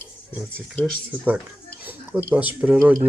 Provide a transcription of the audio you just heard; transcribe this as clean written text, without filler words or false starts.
На цій кришці. Так. От наш природній.